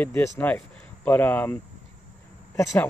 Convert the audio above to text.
This knife. But that's not